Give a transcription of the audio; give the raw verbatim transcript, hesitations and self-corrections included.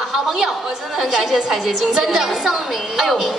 好朋友，我真的很感谢彩杰今天真的送你。哎呦。